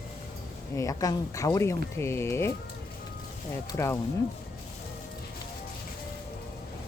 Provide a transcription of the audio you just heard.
예, 약간 가오리 형태의 브라운.